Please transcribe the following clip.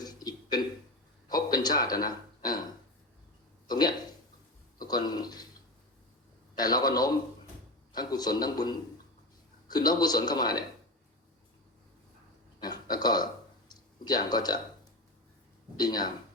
อีกเป็นภพเป็นชาตินะ ตรงเนี้ย ทุกคน แต่เราก็โน้ม ทั้งกุศลทั้งบุญ คือโน้มกุศลเข้ามาเนี่ย นะแล้วก็ทุกอย่างก็จะ ดีงาม